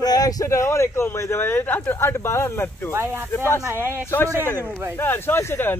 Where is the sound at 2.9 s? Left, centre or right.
Right.